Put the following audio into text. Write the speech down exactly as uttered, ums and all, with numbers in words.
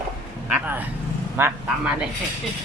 มา มา ตามมาเลย